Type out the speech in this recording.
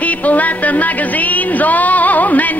People at the magazines all mention.